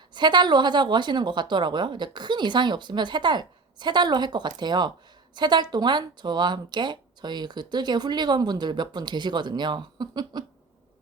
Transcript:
3달로 하자고 하시는 것 같더라고요. 근데 큰 이상이 없으면 3달로 할 것 같아요. 3달 동안 저와 함께 저희 그 뜨개 훌리건 분들 몇 분 계시거든요.